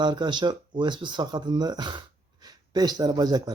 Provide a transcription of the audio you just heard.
Arkadaşlar, OSB sakatında 5 tane bacak var.